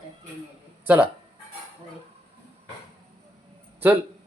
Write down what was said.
चला, चल.